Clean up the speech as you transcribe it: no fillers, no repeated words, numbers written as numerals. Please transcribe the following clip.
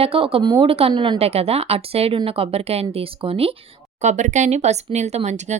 ఒక 3 కన్నులు ఉంటాయి కదా, అటు సైడ్ ఉన్న కొబ్బరికాయని తీసుకొని కొబ్బరికాయని పసుపు నీళ్ళతో మంచిగా.